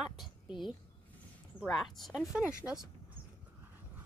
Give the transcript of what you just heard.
Be brats and finish this.